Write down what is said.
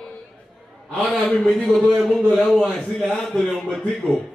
Ahora mismo todo el mundo le vamos a decirle a Anthony, a Humbertico.